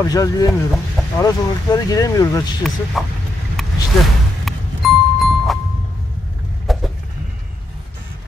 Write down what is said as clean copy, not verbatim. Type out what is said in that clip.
Yapacağız bilemiyorum. Ara sokaklara giremiyoruz açıkçası. İşte.